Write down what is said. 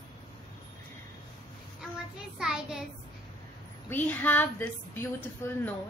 And what's inside is? We have this beautiful note.